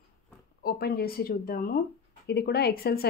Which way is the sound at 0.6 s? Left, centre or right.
Left.